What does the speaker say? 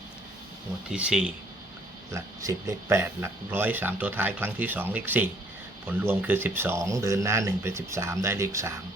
งวดที่ 4 หลัก 10 เลข 8 หลักร้อย3ตัวท้ายครั้งที่ 2 เลข 4 ผลรวมคือ 12 เดินหน้า 1 เป็น 13 ได้เลข 3